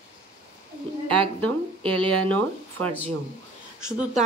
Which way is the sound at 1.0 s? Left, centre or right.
Centre.